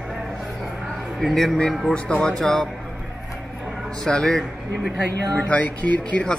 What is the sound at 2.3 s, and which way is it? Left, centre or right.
Speech, centre.